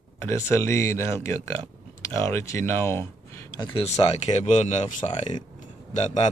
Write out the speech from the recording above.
Accessory นะครับเกี่ยวกับ Original ก็คือสายเคเบิลนะครับสาย Data.